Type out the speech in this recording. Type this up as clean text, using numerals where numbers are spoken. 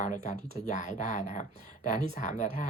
ในการที่จะย้ายได้นะครับ แต่อันที่3เนี่ยถ้า